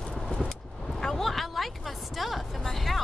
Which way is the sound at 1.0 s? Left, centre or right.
Centre.